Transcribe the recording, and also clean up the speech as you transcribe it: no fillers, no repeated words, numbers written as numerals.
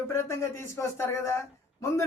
విపరీతంగా తీసుకొస్తారు కదా. ముందు.